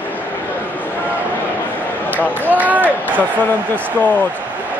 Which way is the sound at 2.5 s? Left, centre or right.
Right.